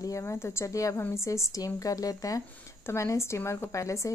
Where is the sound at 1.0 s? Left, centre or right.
Left.